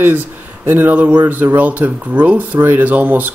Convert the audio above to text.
And in other words, the relative growth rate is almost